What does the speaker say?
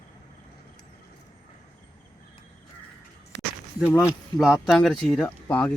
ഇത് നമ്മളെ വ്ലാത്താങ്കര ചീര പാകി.